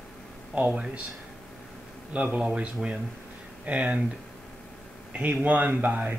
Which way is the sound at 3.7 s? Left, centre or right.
Right.